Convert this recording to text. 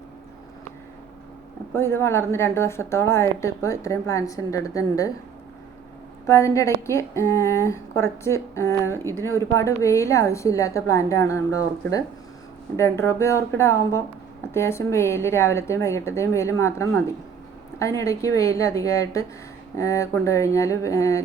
അപ്പോൾ ഇത് വളർന്ന് 2 വർഷത്തോളമായിട്ട് ഇപ്പോൾ ഇത്രയും പ്ലാന്റ്സ് എന്റെ അടുത്തുണ്ട്. അപ്പോൾ അതിന്റെ ഇടയ്ക്ക് കുറച്ച് ഇതിന് ഒരുപാട് വെയിൽ ആവശ്യമില്ലാത്ത പ്ലാന്റാണ് നമ്മുടെ orchid. Dendrobium orchid ആകുമ്പോൾ അത്യാവശ്യം വെയിൽ, രാവിലത്തെയും വൈകിട്ടത്തെയും വെയിൽ മാത്രം മതി. അതിനിടയ്ക്ക് വെയിൽ അധികമായിട്ട് കൊണ്ടു കഴിഞ്ഞാൽ.